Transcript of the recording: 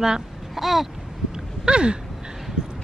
That?